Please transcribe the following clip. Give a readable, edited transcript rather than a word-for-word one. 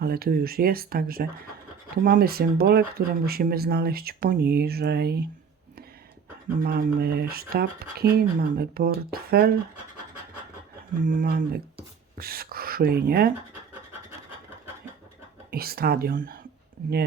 Ale tu już jest, także tu mamy symbole, które musimy znaleźć poniżej. Mamy sztabki, mamy portfel, mamy skrzynię i stadion. Nie.